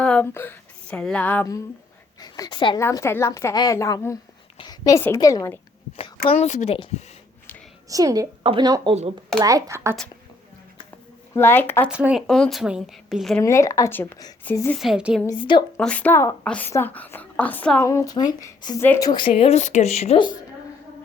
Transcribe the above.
Selam. Selam selam selam. Neyse gidelim hadi. Konumuz bu değil. Şimdi abone olup like atmayı unutmayın. Bildirimleri açıp sizi sevdiğimizi de asla asla asla unutmayın. Sizleri çok seviyoruz. Görüşürüz.